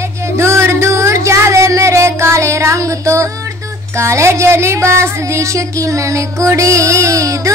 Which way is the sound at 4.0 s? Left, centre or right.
Right.